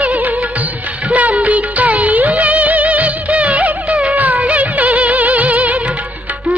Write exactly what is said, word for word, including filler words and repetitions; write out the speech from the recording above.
நம்பிக்கையை கேட்டு அழைத்தேன்.